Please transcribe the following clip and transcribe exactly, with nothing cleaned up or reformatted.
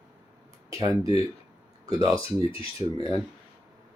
Kendi gıdasını yetiştirmeyen.